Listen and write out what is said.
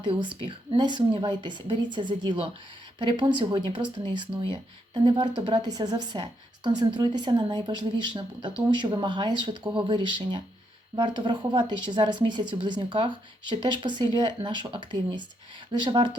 Успіх. Не сумнівайтесь, беріться за діло. Перепон сьогодні просто не існує. Та не варто братися за все. Сконцентруйтеся на найважливішому, та тому, що вимагає швидкого вирішення. Варто врахувати, що зараз місяць у Близнюках, що теж посилює нашу активність. Лише варто